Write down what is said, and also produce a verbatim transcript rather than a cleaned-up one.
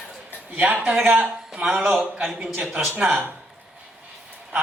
యాక్టర్గా మనలో కనిపించే తృష్ణ.